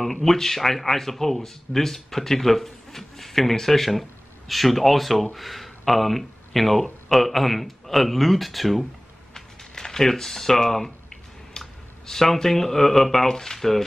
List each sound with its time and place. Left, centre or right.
0.0 s speech: centre
9.3 s a sound: centre
11.6 s clicking: centre
12.1 s speech: centre